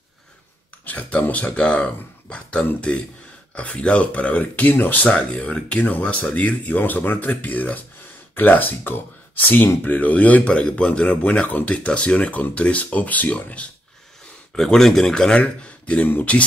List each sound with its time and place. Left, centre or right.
0.8 s speech: left
14.5 s speech: centre; by 16.4 s left